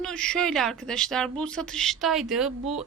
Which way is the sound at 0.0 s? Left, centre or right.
Centre.